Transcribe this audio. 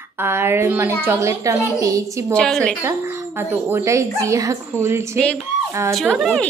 আর মানে চকলেটটা আমি পেয়েছি বক্স একটা, তো ওটাই জিয়া খুলছে। তো।